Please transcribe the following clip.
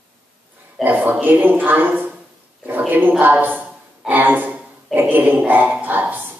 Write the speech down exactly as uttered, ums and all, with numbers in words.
The forgiving kind, the forgiving types, and the giving back types.